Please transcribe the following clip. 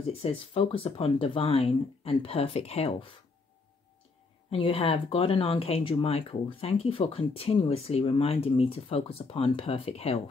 It says focus upon divine and perfect health. And you have God and Archangel Michael, thank you for continuously reminding me to focus upon perfect health.